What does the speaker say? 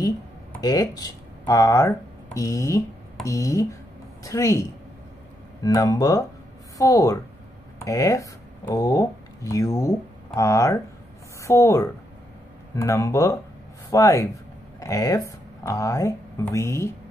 H R E E 3. Number 4, F O U R 4. Number 5, F I V.